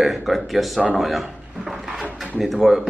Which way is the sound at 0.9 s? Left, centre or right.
Centre.